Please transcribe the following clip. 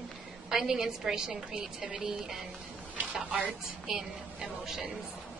Finding inspiration and creativity and the art in emotions.